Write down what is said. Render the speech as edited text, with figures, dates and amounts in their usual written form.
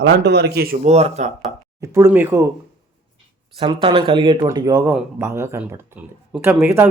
అలాంటి వారికి శుభవార్త. ఇప్పుడు మీకు సంతానం కలిగేటువంటి యోగం బాగా కనపడుతుంది. ఇంకా మిగతా.